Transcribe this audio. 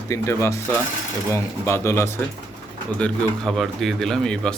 তিনটে বাচ্চা এবং বাদল আছে, ওদেরকেও খাবার দিয়ে দিলাম। এই।